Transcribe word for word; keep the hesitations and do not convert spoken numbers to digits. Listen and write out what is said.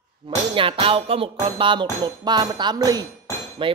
Mấy nhà tao có một con ba một một ba mươi tám ly. Mày.